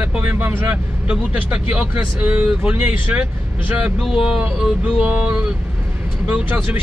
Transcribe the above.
Powiem wam, że to był też taki okres wolniejszy, że był czas, żeby